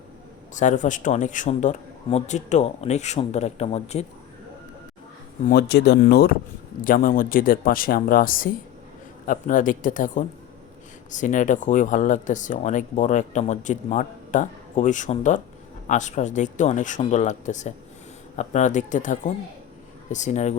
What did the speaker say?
চারিপাশটা অনেক সুন্দর, মসজিদটাও অনেক সুন্দর একটা মসজিদ। মসজিদ নূর জামে মসজিদের পাশে আমরা আছি, আপনারা দেখতে থাকুন। সিনারিটা খুবই ভালো লাগতেছে, অনেক বড় একটা মসজিদ, মাঠটা খুবই সুন্দর, আশপাশ দেখতে অনেক সুন্দর লাগতেছে। আপনারা দেখতে থাকুন এই সিনারি।